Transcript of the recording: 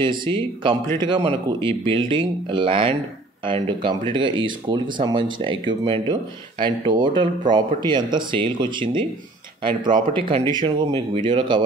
చేసి కంప్లీట్గా మనకు ఈ building, land and కంప్లీట్గా ఈ స్కూల్కి సంబంధించిన equipment and total property అంతా సేల్కి వచ్చింది. And property condition కూడా మీకు వీడియోలో కవర్.